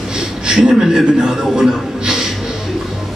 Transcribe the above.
شنو من ابن هذا وغلام؟